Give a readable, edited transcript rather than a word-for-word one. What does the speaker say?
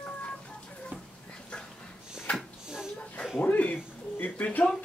これいっぺんちゃん。